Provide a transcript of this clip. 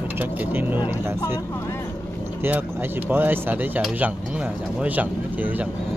Chắc cái tiếng luôn nên đã sẽ thế ai chỉ bỏ ai xả để chả rằng là chẳng có rằng thì rằng.